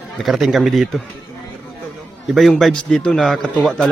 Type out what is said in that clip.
Nakarating kami dito. Iba yung vibes dito, nakakatuwa talaga.